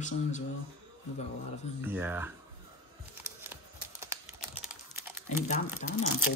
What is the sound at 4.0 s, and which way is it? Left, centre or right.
Typing, centre.